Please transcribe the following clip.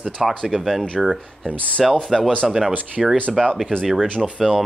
The Toxic Avenger himself. That was something I was curious about because the original film